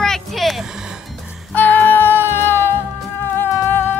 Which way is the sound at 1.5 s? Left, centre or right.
Left.